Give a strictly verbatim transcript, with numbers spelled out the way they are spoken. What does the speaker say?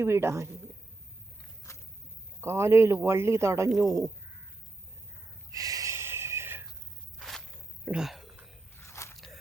വിടാൻ കാലയിൽ വള്ളി തടഞ്ഞു.